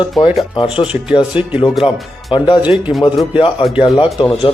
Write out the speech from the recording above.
.887 kilogram, અંદાજે કિંમત રૂપિયા 11,03,000.